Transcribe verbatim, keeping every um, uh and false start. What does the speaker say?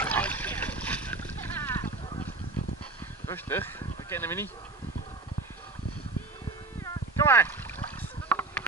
Rustig, dat kennen we niet. Kom maar.